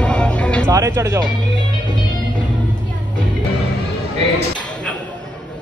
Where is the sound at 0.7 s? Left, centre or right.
Centre.